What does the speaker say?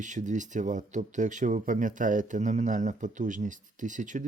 1200 Вт. Тобто, якщо ви пам'ятаєте, номінальна потужність 1200.